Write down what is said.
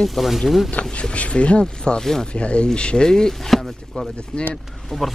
طبعا جلد، خلينا نشوف إيش فيها، فاضية ما فيها اي شيء. حاملة اكواب عدد 2، وبرضه.